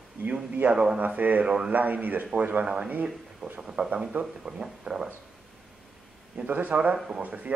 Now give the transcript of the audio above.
Y un día lo van a hacer online y después van a venir. El Consejo de Departamento te ponía trabas. Y entonces ahora, como os decía,